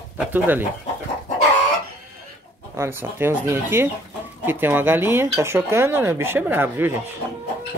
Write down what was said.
Tá tudo ali. Olha só, tem uns ninhos aqui. Aqui tem uma galinha, tá chocando, né? O bicho é brabo, viu, gente?